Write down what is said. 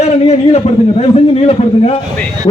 நீங்க நீளப்படுத்துங்க, தயவு செஞ்சு நீளப்படுத்துங்க.